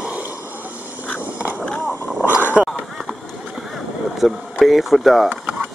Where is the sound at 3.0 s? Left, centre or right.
Centre.